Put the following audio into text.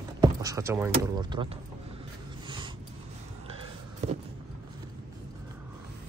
Башкача мониторлор турат.